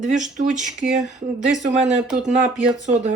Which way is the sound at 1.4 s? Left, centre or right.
Right.